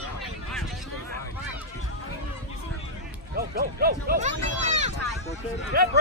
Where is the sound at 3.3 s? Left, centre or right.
Right.